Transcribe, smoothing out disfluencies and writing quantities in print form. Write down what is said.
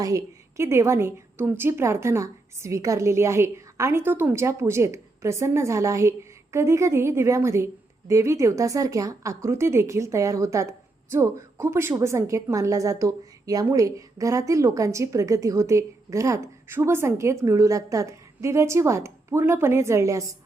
आहे की देवाने तुमची प्रार्थना स्वीकारलेली आहे आणि तो तुमच्या पूजेत प्रसन्न झाला आहे. कधीकधी दिव्यामध्ये देवी देवतासारख्या आकृती देखील तयार होतात, जो खूप शुभ संकेत मानला जातो. यामुळे घरातील लोकांची प्रगती होते, घरात शुभ संकेत मिळू लागतात. दिव्याची वात पूर्णपणे जळल्यास.